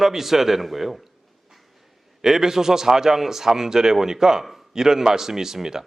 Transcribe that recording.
있어야 되는 거예요. 에베소서 4장 3절에 보니까 이런 말씀이 있습니다.